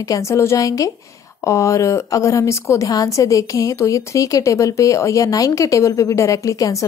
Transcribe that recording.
Cancel हो जाएंगे। और अगर हम इसको ध्यान से देखें तो ये 3 के टेबल पे या 9 के टेबल पे भी डायरेक्टली कैंसिल।